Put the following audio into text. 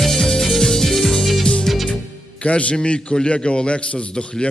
Каже мій колега Олекса Здохлєк.